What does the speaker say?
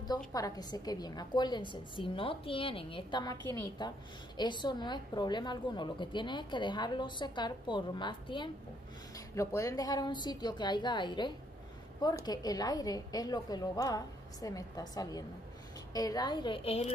Dos para que seque bien. Acuérdense, si no tienen esta maquinita, eso no es problema alguno. Lo que tienen es que dejarlo secar por más tiempo. Lo pueden dejar en un sitio que haya aire, porque el aire es lo que lo va, se me está saliendo. El aire es